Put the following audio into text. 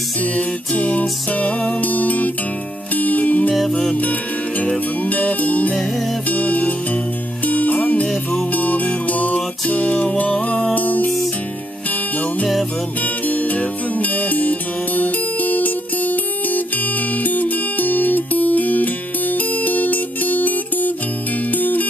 Setting sun, but never, never, never, never, I never wanted water once. No, never, never, never.